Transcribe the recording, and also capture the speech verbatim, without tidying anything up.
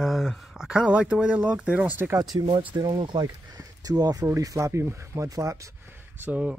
Uh, I kind of like the way they look. They don't stick out too much. They don't look like too off-roady flappy mud flaps. So.